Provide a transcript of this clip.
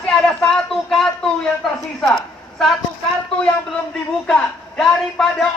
Ada satu kartu yang tersisa, satu kartu yang belum dibuka daripada.